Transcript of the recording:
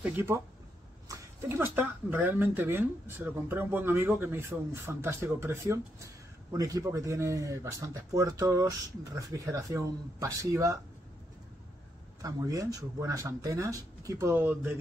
Este equipo está realmente bien, se lo compré a un buen amigo que me hizo un fantástico precio. Un equipo que tiene bastantes puertos, refrigeración pasiva, está muy bien, sus buenas antenas, equipo de